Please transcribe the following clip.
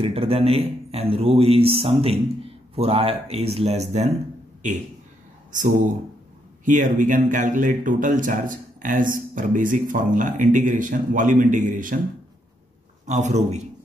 Greater than A and rho V is something for R is less than A. So here we can calculate total charge as per basic formula, integration, volume integration of rho V.